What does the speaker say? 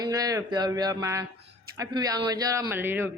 အင်္ဂလိပ်လိုပြောပြီးတော့မှအဖြူရောင်ကိုကျတော့မလေးလို။